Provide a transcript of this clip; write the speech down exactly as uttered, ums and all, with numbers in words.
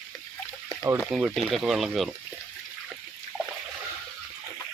അവിടേക്കും വീട്ടിലേക്കൊക്കെ വെള്ളം കയറും.